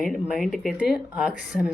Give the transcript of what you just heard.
మైండ్కి అయితే ఆక్సిజన్.